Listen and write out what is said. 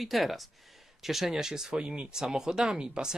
I teraz. Cieszenia się swoimi samochodami,